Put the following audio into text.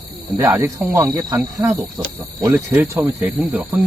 근데 아직 성공한 게 단 하나도 없었어. 원래 제일 처음이 제일 힘들어.